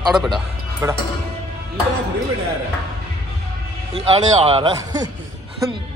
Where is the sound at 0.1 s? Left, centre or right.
Centre.